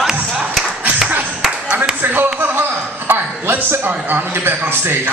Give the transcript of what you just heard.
I meant to say, hold on, hold on, hold on. All right, let's say, all right, I'm gonna get back on stage.